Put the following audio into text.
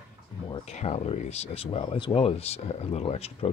more calories as well as a little extra protein.